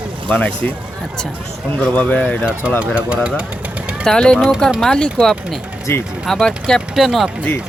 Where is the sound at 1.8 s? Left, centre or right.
Left.